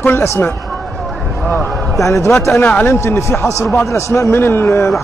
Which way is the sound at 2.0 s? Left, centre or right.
Left.